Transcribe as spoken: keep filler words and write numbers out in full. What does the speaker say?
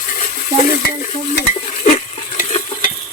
চালের জল ছাড়লে।